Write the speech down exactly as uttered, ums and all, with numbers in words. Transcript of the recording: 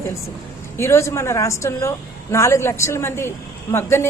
తెలుసు. ఈరోజు మన రాష్ట్రంలో నాలుగు లక్షల మంది మగ్గ.